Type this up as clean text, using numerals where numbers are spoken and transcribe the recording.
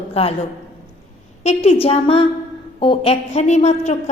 কালো। একটি জামা ও একখানি মাত্র।